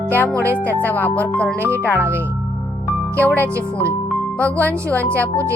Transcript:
त्यामुळेच त्याचा वापर करणेही टाळावे. केवड्याचे फूल. भगवान शिवांच्या पूजेत.